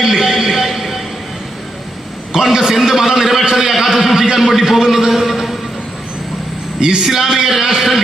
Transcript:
കോൺഗ്രസ് എന്ത് മതനിരപേക്ഷതയാ കാത്തു സൂക്ഷിക്കാൻ വേണ്ടി പോകുന്നത്? ഇസ്ലാമിക രാഷ്ട്രം.